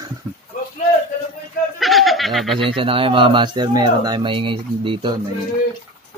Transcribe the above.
Kaya pasensya na kayo mga master, meron tayong maingay dito.